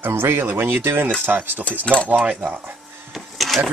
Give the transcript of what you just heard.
And really, when you're doing this type of stuff, it's not like that.